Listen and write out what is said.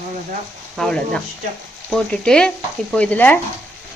அவ்வளோதான். அவ்வளோதான். போட்டுட்டு இப்போ இதில்.